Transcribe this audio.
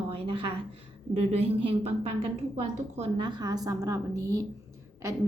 นะคะโดยเฮงๆ ปังๆ กันทุกวันทุกคนนะคะสำหรับวันนี้ แอด